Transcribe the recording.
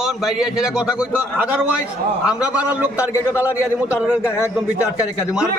বাইরে এসে কথা কইতো, আদারওয়াইজ আমরা পাড়ার লোক তার গেটে তালা দিয়া দিব, তার একদম বিচার আটকে রেখে দিব।